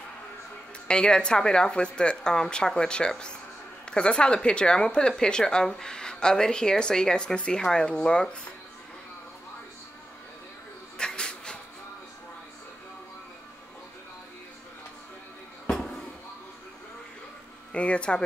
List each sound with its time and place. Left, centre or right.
0.8 s speech: centre
11.0 s a sound: centre
17.7 s speech: left